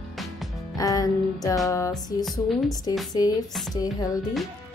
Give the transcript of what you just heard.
And see you soon. Stay safe, stay healthy.